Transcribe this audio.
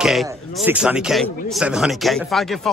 K, 600K, 700K. If I get